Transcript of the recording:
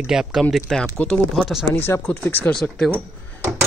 Gap कम दिखता है आपको, तो वो बहुत आसानी से आप खुद फिक्स कर सकते हो।